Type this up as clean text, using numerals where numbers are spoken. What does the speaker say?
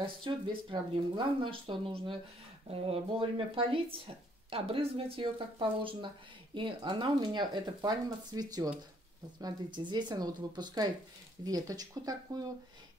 Растет без проблем. Главное, что нужно вовремя полить, обрызгать ее как положено. И она у меня, эта пальма, цветет. Вот смотрите, здесь она вот выпускает веточку такую.